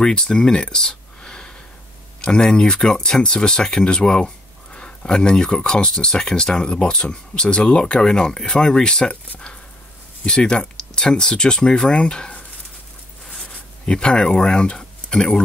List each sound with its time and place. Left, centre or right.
0.0 s speech: centre
10.2 s speech: left
13.8 s speech: left